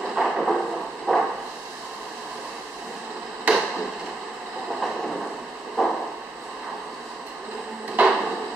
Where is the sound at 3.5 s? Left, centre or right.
Right.